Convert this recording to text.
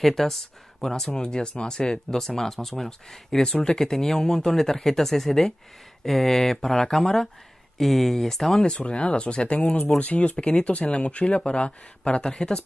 Tarjetas, bueno, hace unos días, no, hace 2 semanas más o menos. Y resulta que tenía un montón de tarjetas SD para la cámara y estaban desordenadas. O sea, tengo unos bolsillos pequeñitos en la mochila para tarjetas.